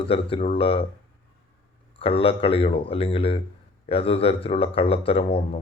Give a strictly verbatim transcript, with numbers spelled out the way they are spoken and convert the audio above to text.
തരത്തിലുള്ള കള്ളക്കളികളോ അല്ലെങ്കിൽ യാതൊരു തരത്തിലുള്ള കള്ളത്തരമോ ഒന്നും.